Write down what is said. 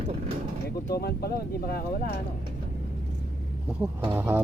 May kuntuman pala, hindi makakawala, ano? Ako, hahaba.